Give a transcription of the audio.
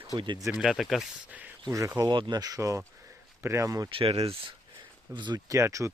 Ходять. Земля така уже холодна, що прямо через взуття чути.